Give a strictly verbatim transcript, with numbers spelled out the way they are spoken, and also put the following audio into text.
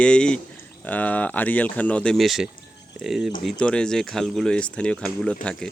এই আড়িয়াল খাঁ নদে মেশে। এই ভিতরে যে খালগুলো, স্থানীয় খালগুলো থাকে।